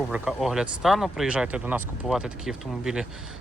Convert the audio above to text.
Рубрика "Огляд стану". Приїжджайте до нас купувати такі автомобілі.